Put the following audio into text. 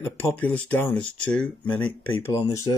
The populace down. There's too many people on this earth.